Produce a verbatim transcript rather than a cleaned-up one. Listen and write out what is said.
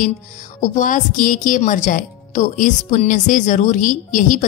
दिन उपवास किए किए मर जाए तो इस पुण्य से जरूर ही यही।